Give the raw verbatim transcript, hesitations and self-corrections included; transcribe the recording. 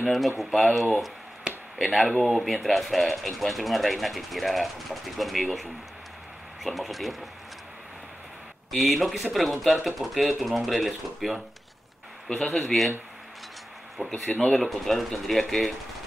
Tenerme ocupado en algo mientras eh, encuentro una reina que quiera compartir conmigo su, su hermoso tiempo. Y no quise preguntarte por qué de tu nombre el escorpión. Pues haces bien, porque si no, de lo contrario tendría que